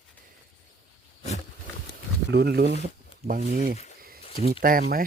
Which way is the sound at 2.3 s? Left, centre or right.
Right.